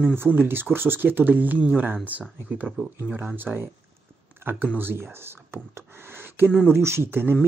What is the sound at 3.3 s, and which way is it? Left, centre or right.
Speech, right.